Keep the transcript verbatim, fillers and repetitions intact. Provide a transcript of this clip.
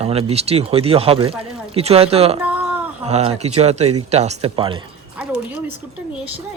তার মানে বৃষ্টি ওইদিকে হবে, কিছু হয়তো, হ্যাঁ কিছু হয়তো এদিকটা আসতে পারে। আর ওরিও বিস্কুটটা নিয়ে এসে না।